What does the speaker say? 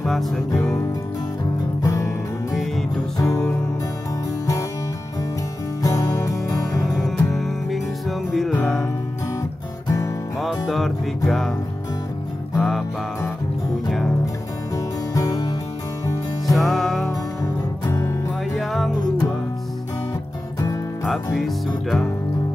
Senyum penghuni dusun. Kambing 9, motor 3, bapak punya. Sawah yang luas habis sudah.